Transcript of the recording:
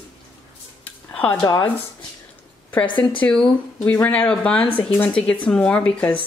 Hot dogs. Preston too. We ran out of buns, so he went to get some more because